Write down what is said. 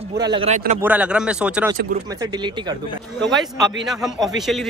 बुरा लग रहा है, इतना बुरा लग रहा है, मैं सोच रहा हूँ इसे ग्रुप में से डिलीट ही कर दूं। तो गाइस अभी ना हम ऑफिशियली।